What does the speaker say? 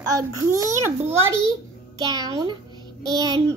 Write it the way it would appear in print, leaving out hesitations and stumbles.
A green bloody gown and